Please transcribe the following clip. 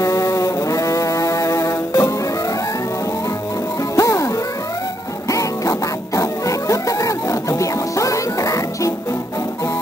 Oh, ecco fatto, è tutto pronto, dobbiamo solo entrarci.